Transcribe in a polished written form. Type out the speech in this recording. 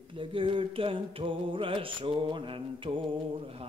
Gutten Tore, sonen Tore.